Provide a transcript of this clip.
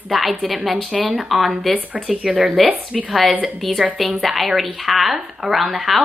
That I didn't mention on this particular list because these are things that I already have around the house.